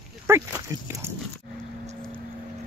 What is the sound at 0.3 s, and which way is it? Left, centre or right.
Speech, centre.